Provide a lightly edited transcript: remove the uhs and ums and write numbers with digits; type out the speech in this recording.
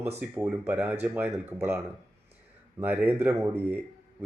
പോലും പരാജയമായി നിൽക്കുമ്പോഴാണ് നരേന്ദ്രമോദിയെ.